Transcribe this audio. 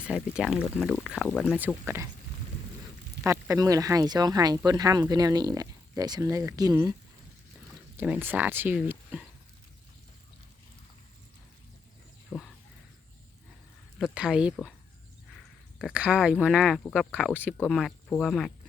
ใส่ไปจ้างรถมาดูดเขาบัดมันสุกก็ได้ ตัดไปมือละไห้ซองไห้เพิ่นห้ำคือแนวนี้แหละได้สำได้ก็กิน จะเป็นศาสตร์ชีวิต โอ้ รถไถพวก ก็ค่าอยู่หัวหน้าผู้กับเขา10 กว่ามัดผัวมัด